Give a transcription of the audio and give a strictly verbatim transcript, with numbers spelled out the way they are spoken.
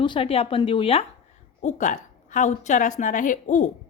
साठी आपण देऊया उकार. हा उच्चार असणार आहे उ.